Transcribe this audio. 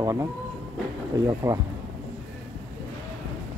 ហ្នឹងទៅយកខ្លះ។